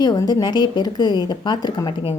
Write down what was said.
வந்து நிறைய பேருக்கு இதை பார்த்துருக்க மாட்டேங்க.